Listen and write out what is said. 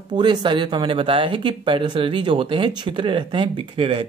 पूरे शरीर पर मैंने बताया है कि पेडिसलरी जो होते हैं छितरे रहते हैं, बिखरे रहते।